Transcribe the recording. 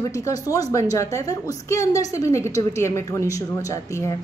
का सोर्स बन जाता है, फिर उसके अंदर से भी नेगेटिविटी एमिट होनी शुरू हो जाती है।